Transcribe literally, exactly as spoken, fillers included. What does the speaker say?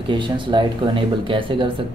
Notifications light को enable कैसे कर सकते।